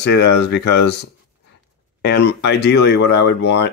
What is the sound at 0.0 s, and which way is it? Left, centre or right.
Speech, left.